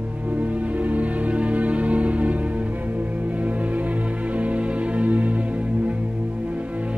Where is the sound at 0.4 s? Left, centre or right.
Right.